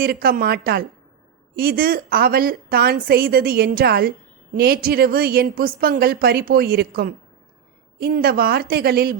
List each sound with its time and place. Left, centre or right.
0.0 s a woman's voice: right